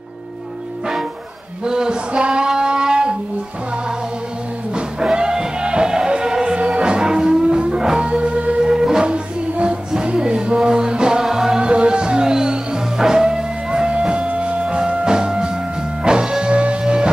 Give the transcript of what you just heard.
The sky is crying. Can you see the tears rolling down the street?